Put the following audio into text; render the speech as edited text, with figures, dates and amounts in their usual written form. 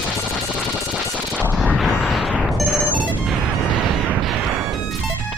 (no speech)